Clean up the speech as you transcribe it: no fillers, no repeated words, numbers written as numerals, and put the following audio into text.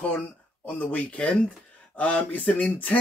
On the weekend. It's an